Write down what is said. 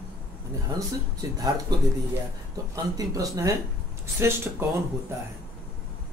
यानी हंस सिद्धार्थ को दे दिया गया। तो अंतिम प्रश्न है, श्रेष्ठ कौन होता है?